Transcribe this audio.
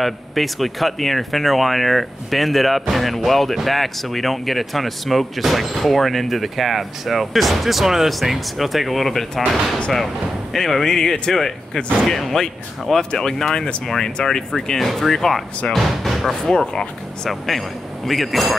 Basically cut the inner fender liner, bend it up, and then weld it back so we don't get a ton of smoke just like pouring into the cab. So just one of those things. It'll take a little bit of time. So anyway, we need to get to it because it's getting late. I left at like 9 this morning. It's already freaking 3 o'clock, so, or 4 o'clock. So anyway, let me get these parts.